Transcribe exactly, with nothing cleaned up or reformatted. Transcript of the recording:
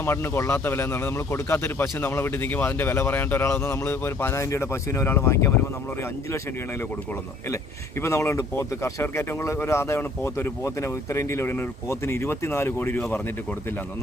മാട്ടിന് കൊള്ളാത്ത വില എന്നാണ്. നമ്മൾ കൊടുക്കാത്തൊരു പശു നമ്മളെ വീട്ടിൽ നിൽക്കുമ്പോൾ അതിന്റെ വില പറയാണ്ട് ഒരാൾ വന്നാൽ, നമ്മൾ ഒരു പതിനായിരം രൂപയുടെ പശുവിനെ ഒരാൾ വാങ്ങിക്കാൻ വരുമ്പോൾ നമ്മളൊരു അഞ്ച് ലക്ഷം രൂപയാണെങ്കിലും കൊടുക്കുള്ളൂ, അല്ലേ? ഇപ്പോൾ നമ്മളുണ്ട് പോത്ത്, കർഷകർക്ക് ഏറ്റവും കൂടുതൽ ഒരു ആദായമാണ് പോത്ത്. ഒരു പോത്തിനെ ഉത്തരേന്ത്യയിൽ എവിടെയാണ് ഒരു പോത്തിന് ഇരുപത്തിനാല് കോടി രൂപ പറഞ്ഞിട്ട് കൊടുത്തില്ല.